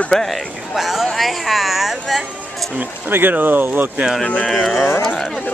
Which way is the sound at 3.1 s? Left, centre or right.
Right.